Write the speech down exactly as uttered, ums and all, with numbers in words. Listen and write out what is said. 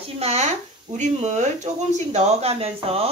다시마 우린 물 조금씩 넣어가면서.